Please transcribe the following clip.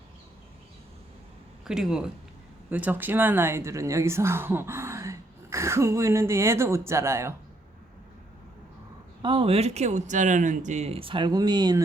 그리고 그 적심한 아이들은 여기서 크고 있는데 얘도 웃자라요. 아, 왜 이렇게 웃자라는지. 살구미는.